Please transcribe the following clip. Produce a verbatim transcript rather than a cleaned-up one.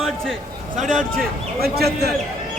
आठशे, साडेआठशे, पंच्याहत्तर.